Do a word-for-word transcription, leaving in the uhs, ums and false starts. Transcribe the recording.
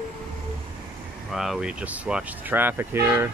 While we just watch the traffic here.